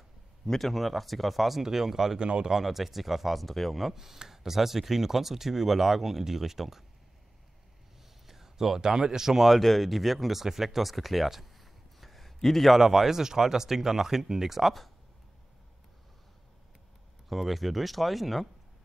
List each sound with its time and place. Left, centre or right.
0.5 s speech: centre
2.1 s speech: right
2.5 s speech: centre
8.3 s speech: centre
9.5 s speech: centre
12.7 s speech: centre
17.3 s speech: centre